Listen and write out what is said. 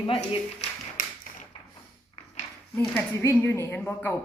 มาอีก นี่คันสิวินอยู่นี่เห็นบ่เก่า